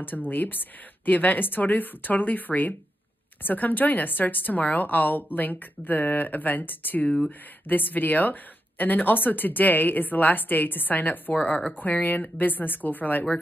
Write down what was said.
Leaps. The event is totally, totally free. So come join us. Starts tomorrow. I'll link the event to this video. And then also today is the last day to sign up for our Aquarian Business School for Lightworkers.